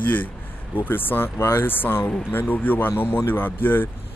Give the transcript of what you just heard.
Bhe Esan, bha Esan o, mẹ ne obhi obha nọ ọmọ ni bha biẹ.